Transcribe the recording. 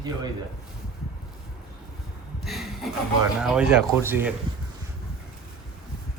ના હોય જા ખુરશી એક.